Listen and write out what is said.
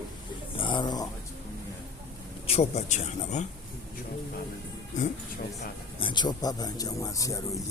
ဒါတော့ချော့ပတ်ချံနော်ပါဟမ်ချော့ပတ်ပန်ကျောင်းကဆရာတော်ကြီး။